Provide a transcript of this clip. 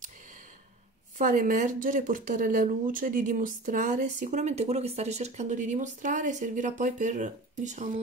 Fare emergere, portare alla luce, di dimostrare. Sicuramente quello che state cercando di dimostrare servirà poi per, diciamo,